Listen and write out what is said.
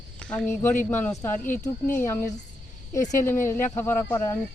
আমি গরিব মানুষ, আর এইটুক নিয়েই আমি এই ছেলে মেয়ে লেখাপড়া করে আমি।